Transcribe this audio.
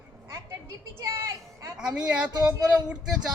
একটা ডিপি চাই। আমি এত ওপরে উঠতে চাই।